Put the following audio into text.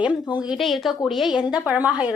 உங்ககிட்ட இருக்கக்கூடிய எந்த பழமாக